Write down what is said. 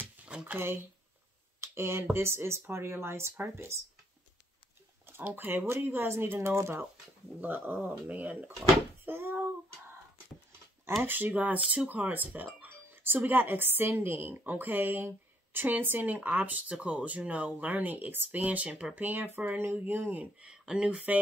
Okay? And this is part of your life's purpose. Okay, what do you guys need to know about love? Oh, man, the card fell. Actually, you guys, two cards fell. So we got ascending, okay? Transcending obstacles, you know, learning, expansion, preparing for a new union, a new phase.